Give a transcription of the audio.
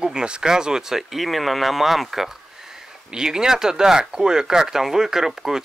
Пагубно сказываются именно на мамках. Ягнята, да, кое-как там выкарабкаются.